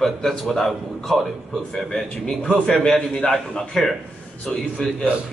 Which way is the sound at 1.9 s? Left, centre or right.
Centre.